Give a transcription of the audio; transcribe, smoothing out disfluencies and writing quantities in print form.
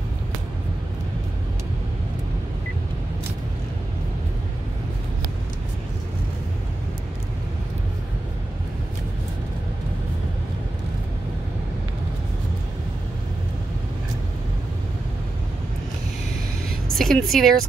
So you can see there's